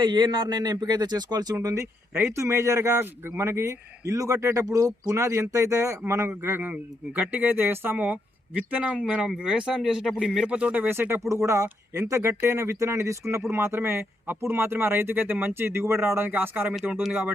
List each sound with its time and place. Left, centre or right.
0.4 s speech: right
1.6 s a man's voice: right
2.9 s a man's voice: right
6.1 s speech: right
6.6 s speech: right
7.9 s speech: right
10.8 s speech: right
11.3 s speech: right
17.1 s speech: right